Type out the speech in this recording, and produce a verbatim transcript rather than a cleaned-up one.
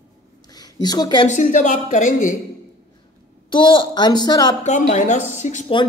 इसको कैंसिल जब आप करेंगे तो आंसर आपका minus six point.